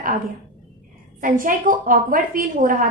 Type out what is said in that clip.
आ गया। सनशाई को awkward feel हो रहा।